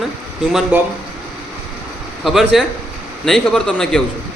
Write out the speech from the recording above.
Human bomb ખબર છે? નહીં ખબર? તમને કેવું છું.